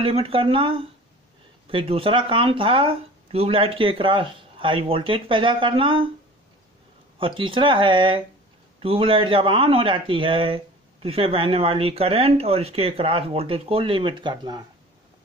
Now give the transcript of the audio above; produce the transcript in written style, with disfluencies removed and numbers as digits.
Limit करना। फिर दूसरा काम था ट्यूबलाइट के across high voltage पैदा करना, और तीसरा है ट्यूबलाइट जब ऑन हो जाती है तो इसमें बहने वाली करंट और इसके अक्रॉस वोल्टेज को लिमिट करना।